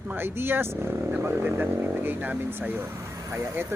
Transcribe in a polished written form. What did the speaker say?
Mga ideas na magagandang ibibigay namin sa iyo. Kaya eto.